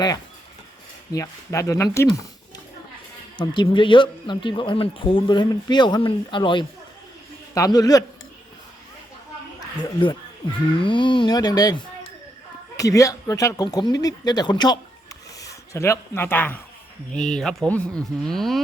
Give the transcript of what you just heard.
อะไรอ่ะ เนี่ยได้ด้วยน้ำจิ้ม น้ำจิ้มเยอะๆน้ำจิ้มก็ให้มันพูนไปเลยให้มันเปรี้ยวให้มันอร่อย ตามด้วยเลือด เลือดอื้อหือเนื้อแดงๆขี้เพี้ยรสชาติขมๆนิดๆแล้วแต่คนชอบ เสร็จแล้วหน้าตา นี่ครับผมอื้อหือ